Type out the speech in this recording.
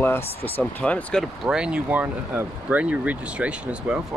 Last for some time. It's got a brand new warrant, brand new registration as well.